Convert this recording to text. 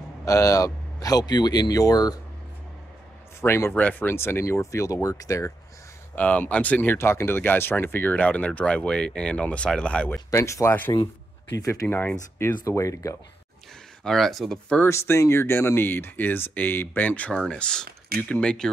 Help you in your frame of reference and in your field of work there. I'm sitting here talking to the guys trying to figure it out in their driveway and on the side of the highway. Bench flashing P59s is the way to go. All right, so the first thing you're gonna need is a bench harness. You can make your